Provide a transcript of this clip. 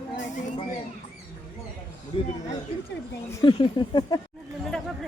பிரிச்சு வச்சுட்டாங்க.